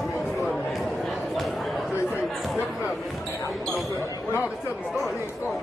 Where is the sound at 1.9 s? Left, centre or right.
Left.